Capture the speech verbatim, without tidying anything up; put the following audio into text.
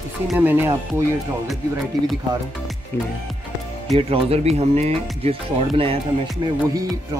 इसी में मैंने आपको ये ट्राउज़र की वैरायटी भी दिखा रहा हूँ। ये ट्राउज़र भी हमने जिस शॉर्ट बनाया था मैश में, वही।